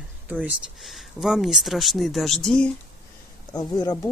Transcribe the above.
То есть вам не страшны дожди, вы работаете.